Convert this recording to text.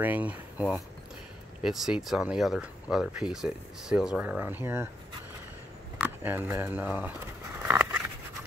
Ring, well, it seats on the other piece. It seals right around here, and then.